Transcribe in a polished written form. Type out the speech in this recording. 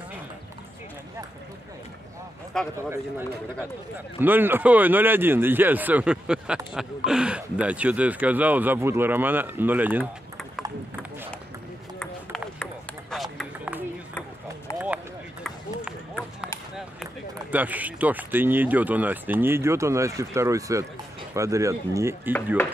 Как это 0-1, 0-0? Это как? 0, ой, 0-1. Я... Да, что-то я сказал, запутал Романа. 0-1. Да что ж ты, не идет у Насти, не идет у Насти второй сет подряд, не идет.